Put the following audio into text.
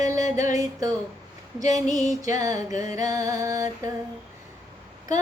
दळितो जनीच्या घरात.